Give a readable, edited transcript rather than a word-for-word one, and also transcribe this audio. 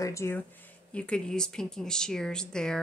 You could use pinking shears there.